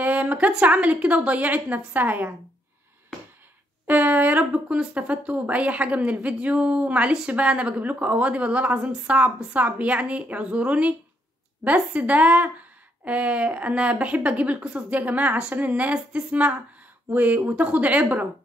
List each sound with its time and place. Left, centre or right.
0.0 s a sound: right
0.5 s speech: centre
3.8 s speech: right